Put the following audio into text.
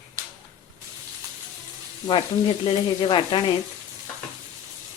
वाटून घेतलेले हे जे वाटाणे आहेत.